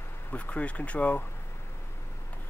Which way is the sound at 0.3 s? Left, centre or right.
Left.